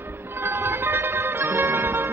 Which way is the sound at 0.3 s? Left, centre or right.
Right.